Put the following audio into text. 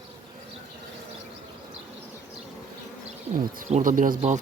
Evet, burada biraz bal.